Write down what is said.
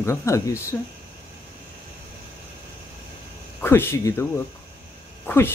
건강하겠어? 코시기도 왔고.